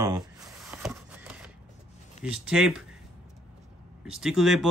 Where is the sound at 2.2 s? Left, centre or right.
Centre.